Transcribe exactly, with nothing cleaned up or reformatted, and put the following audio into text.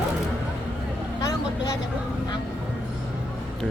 다른 것도 해야 되고. 아.